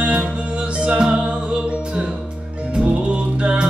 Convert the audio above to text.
At the LaSalle Hotel in old.